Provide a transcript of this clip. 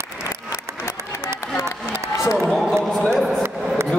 So, one comes left.